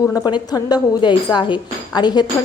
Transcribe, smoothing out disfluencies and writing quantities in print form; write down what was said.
पूर्णपणे थंड होऊ द्यायचं आहे आणि हे थंड.